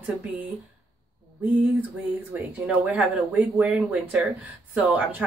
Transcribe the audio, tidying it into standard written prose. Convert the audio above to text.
To be wigs, wigs, wigs. You know, we're having a wig wearing winter, so I'm trying.